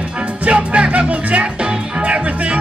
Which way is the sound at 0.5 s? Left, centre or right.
Right.